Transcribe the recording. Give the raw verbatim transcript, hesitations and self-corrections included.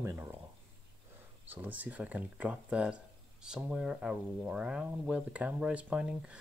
Mineral. So let's see if I can drop that somewhere around where the camera is pointing.